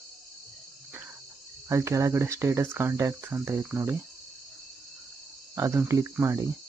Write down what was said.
ಅಲ್ಲಿ ಕೆಳಗಡೆ status contacts ಅಂತ ಐತೆ ನೋಡಿ, ಅದನ್ನು ಕ್ಲಿಕ್ ಮಾಡಿ.